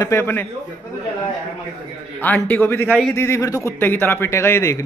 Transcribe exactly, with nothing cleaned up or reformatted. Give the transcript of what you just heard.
पे अपने आंटी को भी दिखाएगी दीदी, फिर तो कुत्ते की तरह पिटेगा ये देख।